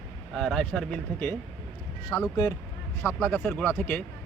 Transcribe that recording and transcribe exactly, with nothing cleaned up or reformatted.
রায়সার বিল থেকে শালুকের শাপলা গাছের গোড়া থেকে।